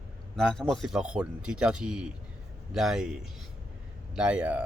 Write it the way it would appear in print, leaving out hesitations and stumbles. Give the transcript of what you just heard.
นะทั้งหมด10กว่าคนที่เจ้าที่ ได้